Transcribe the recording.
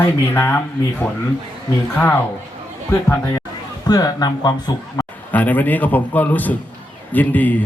ให้มีน้ำมีฝนมีข้าวพืชพันธุ์เพื่อนำความสุข ในวันนี้ก็ผมก็รู้สึกยินดี